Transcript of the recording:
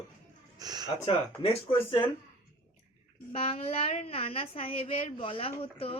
আচ্ছা, next question. বাংলার নানা সাহেবের বলা হতো।